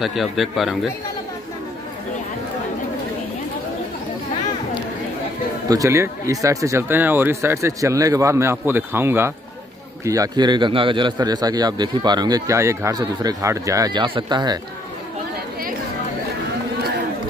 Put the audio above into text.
कि आप देख पा रहे होंगे। तो चलिए इस साइड से चलते हैं और इस साइड से चलने के बाद मैं आपको दिखाऊंगा कि आखिर गंगा का जलस्तर जैसा कि आप देख ही पा रहे होंगे, क्या एक घाट से दूसरे घाट जाया जा सकता है।